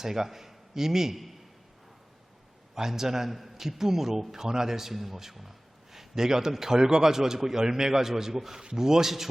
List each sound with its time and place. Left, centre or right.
0.0 s a man's voice: centre
1.1 s a man's voice: centre
2.7 s a man's voice: centre
5.9 s a sound: centre
6.2 s a man's voice: centre